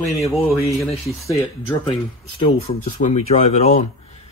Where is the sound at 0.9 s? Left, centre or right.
Centre.